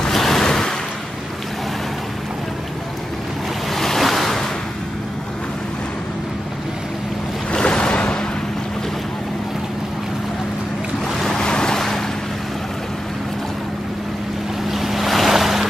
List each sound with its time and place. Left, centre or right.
0.1 s a sound: centre
0.5 s a sound: centre
3.7 s waves: centre
7.6 s waves: left
11.4 s boat: left
14.7 s waves: centre